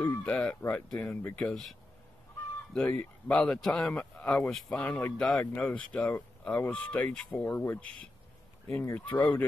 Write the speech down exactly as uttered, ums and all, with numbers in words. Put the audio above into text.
That right then, because the by the time I was finally diagnosed, I, I was stage four, which in your throat.